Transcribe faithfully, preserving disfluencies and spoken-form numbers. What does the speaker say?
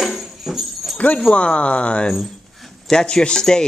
Good one. That's your stage.